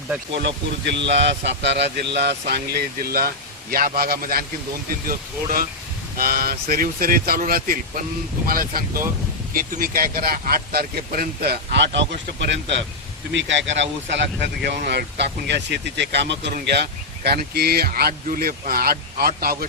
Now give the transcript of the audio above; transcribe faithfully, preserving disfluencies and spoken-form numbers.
कोल्हापूर जिल्हा, सातारा जिल्हा, सांगली जिल्हा या भागामध्ये आणखी दोन तीन दिवस थोडं अं, सरीव सरी चालू राहतील. पण तुम्हाला सांगतो की तुम्ही काय करा, आठ तारखेपर्यंत, आठ ऑगस्टपर्यंत तुम्ही काय करा, ऊसाला खत घेऊन टाकून घ्या, शेतीचे कामं करून घ्या. कारण की आठ जुलै, आठ आठ ऑगस्ट.